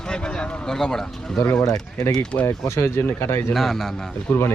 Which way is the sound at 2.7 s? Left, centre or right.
Left.